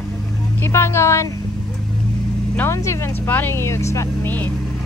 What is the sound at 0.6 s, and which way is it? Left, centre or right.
Speech, left.